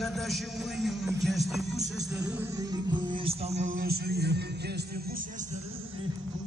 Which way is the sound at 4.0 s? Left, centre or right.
Right.